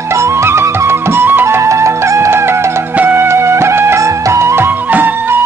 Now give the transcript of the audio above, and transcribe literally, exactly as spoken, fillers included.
(no speech)